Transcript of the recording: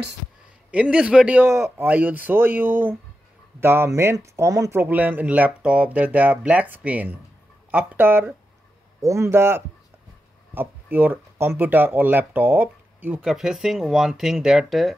In this video, I will show you the main common problem in laptop, that the black screen. After on the your computer or laptop, you are facing one thing that